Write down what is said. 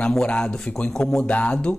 Namorado ficou incomodado.